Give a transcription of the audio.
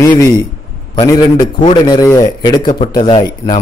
மீதி 12 கூடை நிறைய எடுக்கப்பட்டதாய் நாம்.